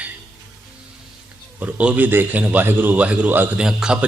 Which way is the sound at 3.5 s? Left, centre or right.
Centre.